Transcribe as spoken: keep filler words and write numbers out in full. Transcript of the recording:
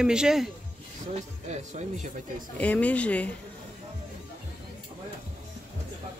M G? Só, é, só M G vai ter isso. M G.